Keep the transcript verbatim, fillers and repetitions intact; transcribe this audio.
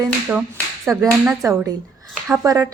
सगळ्यांनाच आवडेल. हा पराठा.